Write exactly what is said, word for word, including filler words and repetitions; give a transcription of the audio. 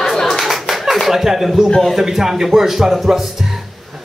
It's like having blue balls every time your words try to thrust.